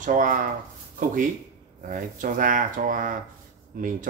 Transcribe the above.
Cho không khí. Đấy, cho ra cho mình.